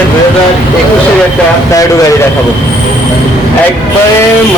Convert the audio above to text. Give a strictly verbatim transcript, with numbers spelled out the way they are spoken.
দুই হাজার একুশের একটা প্রাডো গাড়ি দেখাবো একবারে।